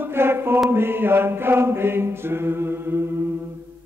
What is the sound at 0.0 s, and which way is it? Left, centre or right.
Mantra, right.